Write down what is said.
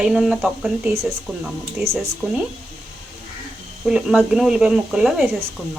పైన తొక్కని తీసేసుకుందాము. తీసేసుకుని మగ్గిన ఉల్లిపాయ ముక్కల్లో వేసేసుకుందాం.